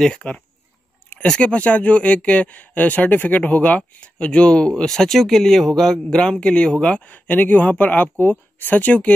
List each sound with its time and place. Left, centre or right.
0.1 s speech: centre
4.8 s a man's voice: centre; by 9.1 s left